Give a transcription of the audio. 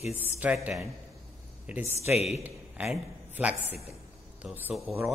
Is straightened, it is straight and flexible. So overall.